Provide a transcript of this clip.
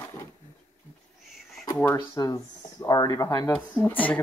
Worse is already behind us. I think.